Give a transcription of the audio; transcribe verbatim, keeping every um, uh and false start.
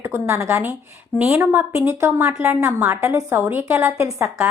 పెట్టుకుందనగానే, నేను మా పిన్నితో మాట్లాడిన మాటలు శౌర్యకి ఎలా తెలుసక్క?